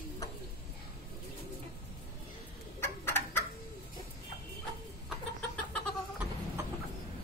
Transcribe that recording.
(no speech)